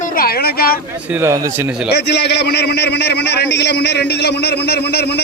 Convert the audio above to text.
சீலா வந்து சின்ன சீலா. Kilo 300 300 300 300 2 kilo 300 2 kilo 300 300 300 300.